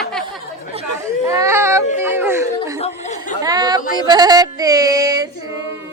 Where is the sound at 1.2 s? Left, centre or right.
Centre.